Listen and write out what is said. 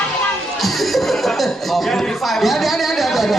ขอบคุณพี่ไฟ เดี๋ยวเดี๋ยวเดี๋ยวเดี๋ยวเดี๋ยว